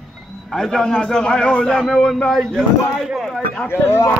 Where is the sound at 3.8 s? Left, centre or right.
Left.